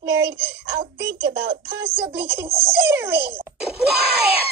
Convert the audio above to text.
Married, I'll think about possibly considering. Quiet!